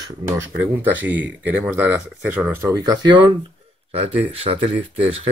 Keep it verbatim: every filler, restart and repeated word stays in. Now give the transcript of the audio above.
Nos pregunta si queremos dar acceso a nuestra ubicación, satélites.